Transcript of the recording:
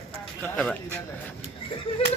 Kakara.